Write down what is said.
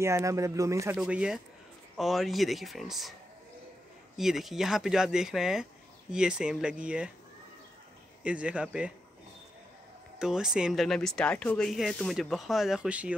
ये आना मतलब ब्लूमिंग स्टार्ट हो गई है। और ये देखिए फ्रेंड्स, ये देखिए यहाँ पे जो आप देख रहे हैं ये सेम लगी है इस जगह पे, तो सेम लगना भी स्टार्ट हो गई है। तो मुझे बहुत ज़्यादा खुशी हो।